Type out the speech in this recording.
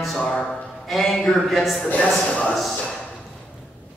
Our anger gets the best of us.